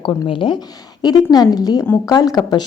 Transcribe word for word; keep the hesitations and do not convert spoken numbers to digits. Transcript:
ಹಾಕೊಂಡ್ಮೇಲೆ ಇದಕ್ಕೆ ನಾನಿಲ್ಲಿ ಮುಕ್ಕಾಲು ಕಪ್ಪಷ್ಟು.